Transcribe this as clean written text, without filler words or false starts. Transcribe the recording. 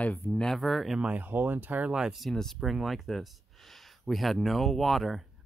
I've never in my whole entire life seen a spring like this. We had no water.